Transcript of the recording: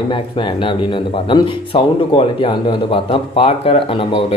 ஐமேக்ஸ்னால் என்ன அப்படின்னு வந்து பார்த்தோம், சவுண்டு குவாலிட்டி வந்து பார்த்தா பார்க்குற நம்ம ஒரு